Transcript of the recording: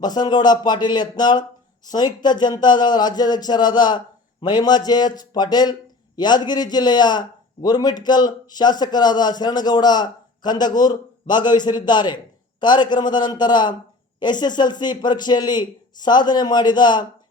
ಬಸನಗೌಡ ಪಾಟೀಲ್ ಯತ್ನಾಳ್, ಸಂಯುಕ್ತ ಜನತಾದಳದ ರಾಜ್ಯಾಧ್ಯಕ್ಷರಾದ Mahima JH Patel, Yadgir ಜಿಲ್ಲೆಯ ಗುರ್ಮಿಟ್ಕಲ್ ಶಾಸಕರಾದ ಶರಣಗೌಡ ಕಂದಗೂರ್ ಭಾಗವಹಿಸಲಿದ್ದಾರೆ. ಕಾರ್ಯಕ್ರಮದ ನಂತರ ಎಸ್ಎಸ್ಎಲ್ಸಿ ಪರೀಕ್ಷೆಯಲ್ಲಿ ಸಾಧನೆ ಮಾಡಿದ.